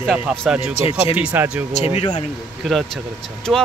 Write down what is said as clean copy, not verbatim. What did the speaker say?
밥 사주고 네, 커피 사주고. 재미로 하는 거죠. 그렇죠, 그렇죠.